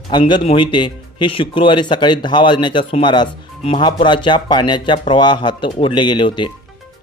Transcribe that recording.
अंगद मोहिते हे शुक्रवारी सकाळी 10 वाजण्याच्या सुमारास महापुराच्या पाण्याच्या प्रवाहात ओढले गेले होते.